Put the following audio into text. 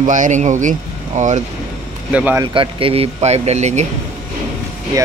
Wiring होगी और दीवार काट के भी पाइप डालेंगे। ये।